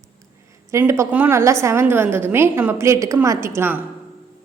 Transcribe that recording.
ரெண்டு பக்கமும் நல்லா செவந்து வந்ததுமே நம்ம பிளேட்டுக்கு மாற்றிக்கலாம்.